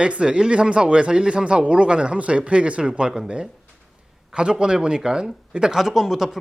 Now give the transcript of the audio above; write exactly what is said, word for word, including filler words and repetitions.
X 일, 이, 삼, 사, 오에서 일, 이, 삼, 사, 오로 가는 함수 f의 계수를 구할 건데 가조건을 보니까 일단 가조건부터 풀.